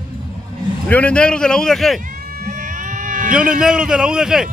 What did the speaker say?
Leones Negros de la UDG. Leones Negros de la UDG.